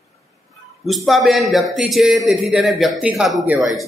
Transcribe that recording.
પુષ્પાબેન વ્યક્તિ છે, તેથી તેને વ્યક્તિ ખાતું કહેવાય છે.